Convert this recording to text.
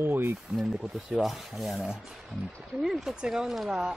多いねんで今年は。あれやね。去年と違うのが。